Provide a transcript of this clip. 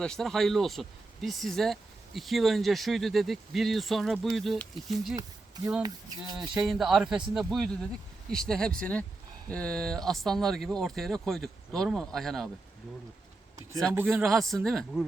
Arkadaşlar hayırlı olsun. Biz size 2 yıl önce şuydu dedik, bir yıl sonra buydu, ikinci yılın şeyinde arifesinde buydu dedik. İşte hepsini aslanlar gibi ortaya yere koyduk. Doğru mu Ayhan abi? Doğru. Sen bugün rahatsın değil mi? Bugün.